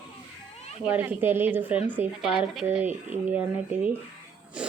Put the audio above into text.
వాడికి తెలీదు ఫ్రెండ్స్ ఈ పార్క్ ఇవి అనేటివి.